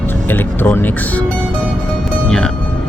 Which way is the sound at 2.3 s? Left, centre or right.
Centre.